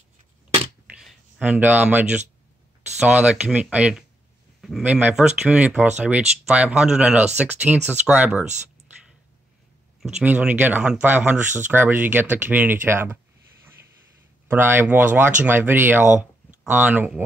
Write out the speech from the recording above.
And I just saw the I made my first community post. I reached 516 subscribers. Which means when you get 500 subscribers, you get the community tab. But I was watching my video on